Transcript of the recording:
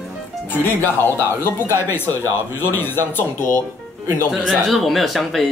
举例比较好打，比如说不该被撤销，比如说历史上众多运动比赛，就是我没有消费。